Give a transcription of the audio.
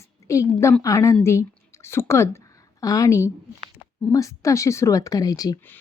एकदम आनंदी, सुखद आणि मस्त अशी सुरुवात करायची.